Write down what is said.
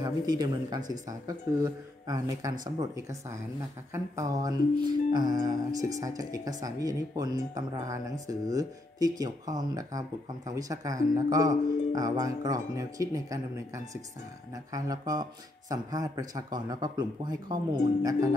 วิธีดำเนินการศึกษาก็คือในการสำรวจเอกสารนะคะขั้นตอน ศึกษาจากเอกสารวิทยานิพนธ์ตำราหนังสือที่เกี่ยวข้องนะคะบทความทางวิชาการแล้วก็วางกรอบแนวคิดในการดำเนินการศึกษานะคะแล้วก็สัมภาษณ์ประชากรแล้วก็กลุ่มผู้ให้ข้อมูลนะคะ